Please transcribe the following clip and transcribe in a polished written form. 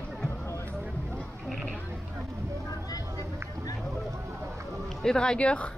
Les dragueurs.